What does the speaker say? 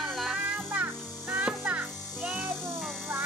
妈妈，妈妈，给我玩。